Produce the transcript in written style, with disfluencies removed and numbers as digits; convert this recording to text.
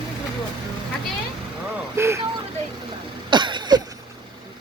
가게? 어. 수동으로 돼 있구나.